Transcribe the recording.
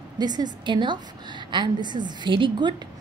This is enough and this is very good.